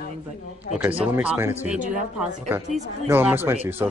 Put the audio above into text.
But okay, so let me explain it to you. They do have policy. Okay. Please, please. No, I'm going to explain it to you. So.